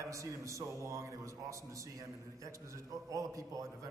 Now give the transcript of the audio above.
I haven't seen him in so long, and it was awesome to see him and the exposition, all the people at Event.